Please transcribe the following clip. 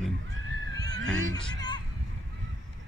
And.